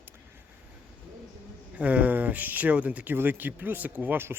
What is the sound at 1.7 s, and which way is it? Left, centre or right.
Speech, right.